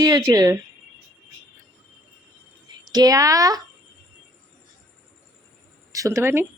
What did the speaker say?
হয়েছে? কেয়া শুনতে পাইনি।